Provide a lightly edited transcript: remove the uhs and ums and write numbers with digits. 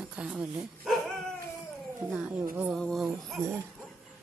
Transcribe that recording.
காவல். நாய்.